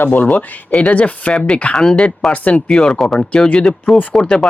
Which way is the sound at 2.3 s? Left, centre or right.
Left.